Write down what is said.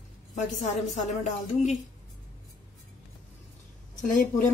बाकी सारे मसाले मैं डाल दूंगी। चलिए ये पूरे।